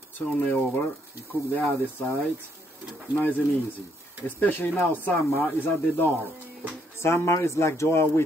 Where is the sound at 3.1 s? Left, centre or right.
Left.